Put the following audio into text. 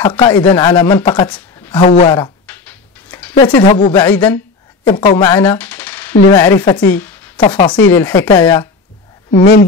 قائدا على منطقة هوارة. لا تذهبوا بعيدا، ابقوا معنا لمعرفة تفاصيل الحكاية من.